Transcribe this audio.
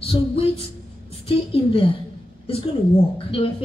So wait, stay in there. It's going to work. They were.